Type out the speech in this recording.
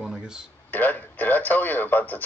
One, I guess. Did I tell you about the